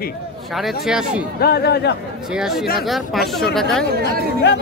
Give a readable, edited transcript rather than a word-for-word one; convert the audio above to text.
86.5, 86,500 টাকায়।